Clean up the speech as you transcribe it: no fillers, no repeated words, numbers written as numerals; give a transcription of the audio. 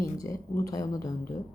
Deyince Ulutay ona döndü.